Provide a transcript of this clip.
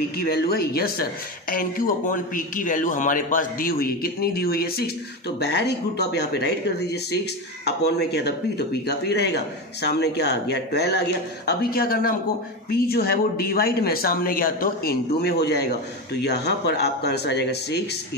की वैल्यू है, yes sir, NQ upon P की वैल्यू हमारे पास दी हुई है, कितनी दी हुई है 6। तो वेरी गुड, तो आप यहाँ पे राइट कर दीजिए 6 अपॉन में क्या था P, तो P का P रहेगा, सामने क्या आ गया 12 आ गया। अभी क्या करना हमको, P जो है वो डिवाइड में, सामने गया तो इनटू में हो जाएगा, तो यहाँ पर आपका आंसर आ जाएगा 6।